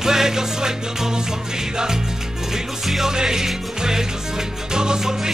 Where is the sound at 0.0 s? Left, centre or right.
Centre.